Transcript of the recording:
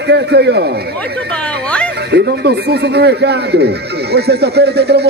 Aí, ó. Muito bom, oi? Em nome do Sul Supermercado. Hoje sexta-feira tem promoção.